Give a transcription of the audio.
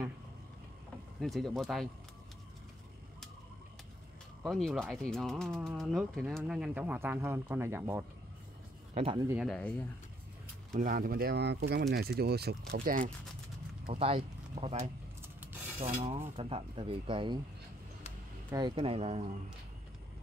Nên sử dụng bao tay. Có nhiều loại thì nó nước thì nó nhanh chóng hòa tan hơn, con này dạng bột. Cẩn thận gì nhá, để mình làm thì mình đeo, cố gắng mình sử dụng khẩu trang, khẩu tay, bao tay cho nó cẩn thận, tại vì cái này là.